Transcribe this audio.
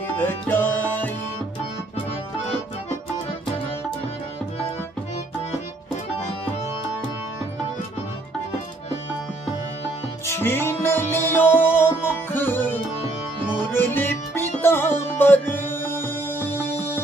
रचाई। छीन लियो मुख मुरली पीतांबर।